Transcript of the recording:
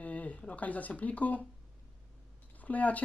lokalizację pliku. Wklejacie.